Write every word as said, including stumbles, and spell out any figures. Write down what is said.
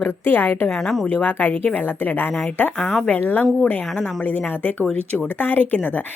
വൃത്തിയായിട്ട് വേണം ഉലുവ കഴുകി വെള്ളത്തിലിടാനായിട്ട്. ആ വെള്ളം കൂടെയാണ് നമ്മൾ ഇതിനകത്തേക്ക് ഒഴിച്ചു കൊടുത്ത് അരയ്ക്കുന്നത്.